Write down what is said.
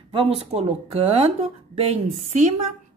Vamos colocando bem em cima.